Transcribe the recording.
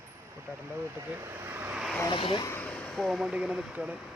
കുട്ടേട്ടന്റെ വീട്ടിലേക്ക് ഓണത്തിന് പോകാൻ വേണ്ടി ഇങ്ങനെ നിൽക്കുകയാണ്.